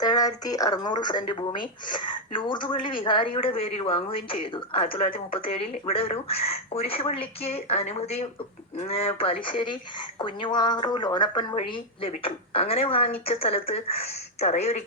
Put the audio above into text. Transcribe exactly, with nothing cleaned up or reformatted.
ഏഴായിരത്തി അറുന്നൂറ് സെന്റ് ഭൂമി ലൂർദ് പള്ളി വികാരിയുടെ പേരിൽ വാങ്ങുകയും ചെയ്തു. ആയിരത്തി തൊള്ളായിരത്തി മുപ്പത്തി ഏഴിൽ ഇവിടെ ഒരു കുരിശുപള്ളിക്ക് അനുമതി പാലിശ്ശേരി കുഞ്ഞുവാറു ലോനപ്പൻ വഴി ലഭിച്ചു. അങ്ങനെ വാങ്ങിച്ച സ്ഥലത്ത് തറയൊരുക്കി.